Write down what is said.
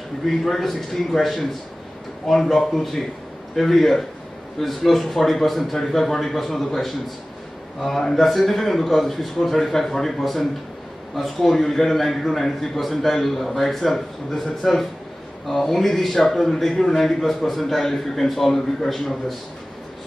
Between 12 to 16 questions on block 2-3 every year, which is close to 40%, 35-40% of the questions. And that's significant because if you score 35-40% score, you will get a 92-93 percentile by itself. So this itself, only these chapters will take you to 90 plus percentile if you can solve every question of this.